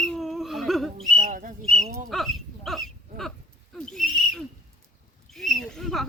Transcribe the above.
24 ชั่วโมง พอ